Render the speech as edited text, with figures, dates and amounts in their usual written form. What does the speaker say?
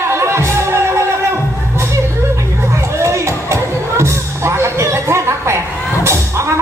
เร็วเร็วเร็วเร็ว เฮ้ย มากันเจ็ดแท้ๆนักแปด มามา